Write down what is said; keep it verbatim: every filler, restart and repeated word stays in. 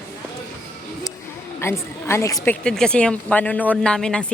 Un- unexpected kasi yung panonood namin ng.